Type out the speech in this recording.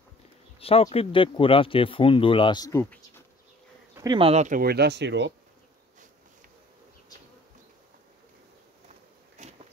Sau cât de curat e fundul la stupi. Prima dată voi da sirop.